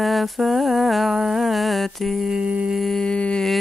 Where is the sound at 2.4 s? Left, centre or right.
Right.